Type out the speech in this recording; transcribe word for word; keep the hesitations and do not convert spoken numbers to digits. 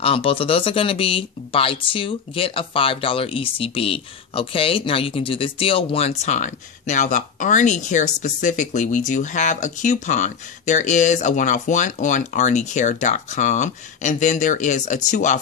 Um, both of those are gonna be buy two, get a five dollar E C B. Okay, now you can do this deal one time. Now the Arnicare specifically, we do have a coupon. There is a one off one on Arnicare dot com, and then there is a two off